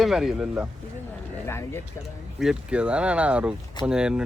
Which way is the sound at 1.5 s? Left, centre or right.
Centre.